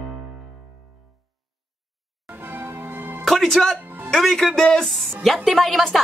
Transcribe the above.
こんにちは、海くんです。やってまいりました。